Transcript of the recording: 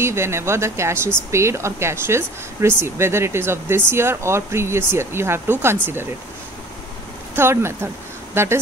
Whenever the cash is paid or cash is received, whether it is of this year or previous year, you have to consider it. Third method, that is